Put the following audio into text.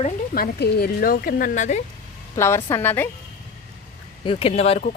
చూడండి, మనకి ఎల్లో కింద ఉన్నది ఫ్లవర్స్ అన్నది ఇవి కింద వరకు.